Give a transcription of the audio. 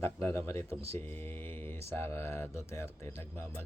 Na naman itong si Sara Duterte.